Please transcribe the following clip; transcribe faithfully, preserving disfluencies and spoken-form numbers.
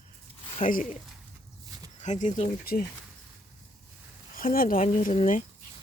가지, 가지도 없지. 하나도 안 열었네.